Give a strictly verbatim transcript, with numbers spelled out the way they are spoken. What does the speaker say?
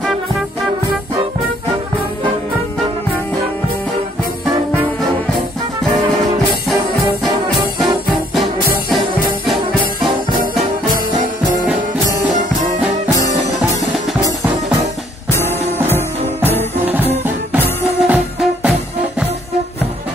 (no speech)